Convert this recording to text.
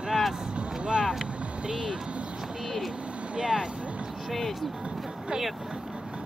Раз, два, три, четыре, пять, шесть. Нет.